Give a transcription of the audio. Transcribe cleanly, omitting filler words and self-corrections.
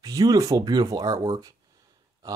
Beautiful, beautiful artwork.